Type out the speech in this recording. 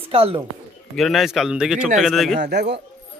কালদম। গ্রেনাইজ কালদম, দেখি চোখটা কেটে দেখি। হ্যাঁ দেখো।